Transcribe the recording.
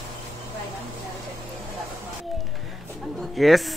Yes.